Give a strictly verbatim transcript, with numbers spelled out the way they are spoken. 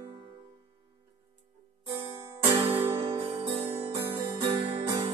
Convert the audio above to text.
(no speech)